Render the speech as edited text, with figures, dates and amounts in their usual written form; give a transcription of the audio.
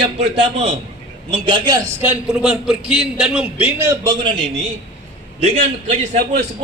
Yang pertama menggagaskan penubuhan Perkin dan membina bangunan ini dengan kerjasama.